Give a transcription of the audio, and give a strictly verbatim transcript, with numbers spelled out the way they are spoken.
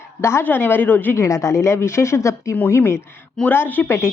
दहा जानेवारी रोजी घेण्यात आलेल्या विशेष जप्ती मोहिमेत मुरारजी पेठेतील.